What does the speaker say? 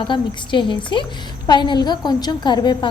Mix చేసేసి ఫైనల్గా కొంచెం కరివేపాకు.